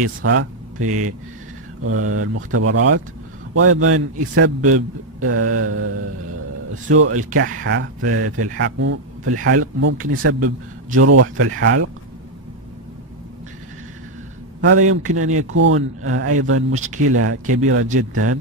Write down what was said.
تشخيصها في المختبرات، وأيضا يسبب سوء الكحة في الحلق، ممكن يسبب جروح في الحلق. هذا يمكن أن يكون أيضا مشكلة كبيرة جدا.